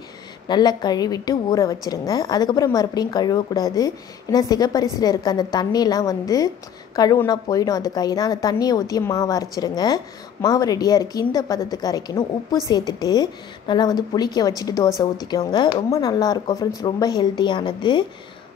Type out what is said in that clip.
நல்லா கழுவிட்டு ஊற வச்சுருங்க. அதுக்கப்புறம் மறுபடியும் கழுவக்கூடாது. ஏன்னா சிகப்பரிசியில் இருக்க அந்த தண்ணியெலாம் வந்து கழுவுனா போயிடும். அதுக்காக தான் அந்த தண்ணியை ஊற்றி மாவு அரைச்சிருங்க. மாவு ரெடியாக இருக்குது. இந்த பதத்துக்கு அரைக்கணும். உப்பு சேர்த்துட்டு நல்லா வந்து புளிக்க வச்சுட்டு தோசை ஊற்றிக்கோங்க. ரொம்ப நல்லாயிருக்கும் ஃப்ரெண்ட்ஸ், ரொம்ப ஹெல்த்தியானது.